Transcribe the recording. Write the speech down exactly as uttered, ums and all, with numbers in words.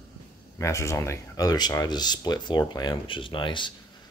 Master's on the other side is a split floor plan, which is nice.